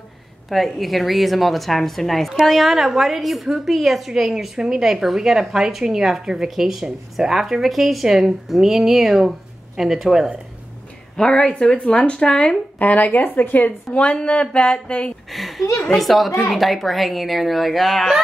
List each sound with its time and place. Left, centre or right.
0.5 s a woman's voice: centre
11.1 s speech: centre
12.7 s speech: left
13.9 s speech: left
15.3 s a woman's voice: centre